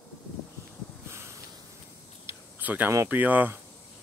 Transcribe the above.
Looks like I won't be